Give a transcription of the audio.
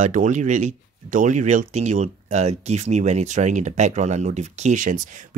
The only real thing it will give me when it's running in the background are notifications.